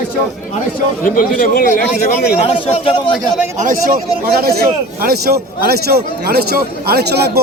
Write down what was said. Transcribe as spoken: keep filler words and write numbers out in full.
আড়াইশো আড়াইশো আড়াইশো টাকা কম লাগে, আড়াইশো আড়াইশো আড়াইশো আড়াইশো আড়াইশো আড়াইশো লাগবো।